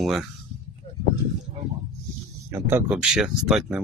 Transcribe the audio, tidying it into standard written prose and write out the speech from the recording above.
А так вообще стать не.